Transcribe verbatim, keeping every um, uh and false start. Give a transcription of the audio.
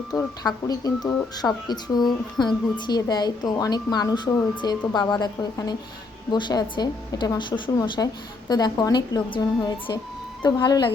তো ঠাকুরই কিন্তু সব কিছু গুছিয়ে দেয়। তো অনেক মানুষও হয়েছে। তো বাবা দেখো এখানে বসে আছে, এটা আমার শ্বশুরমশাই। তো দেখো অনেক লোকজন হয়েছে, তো ভালো লাগে।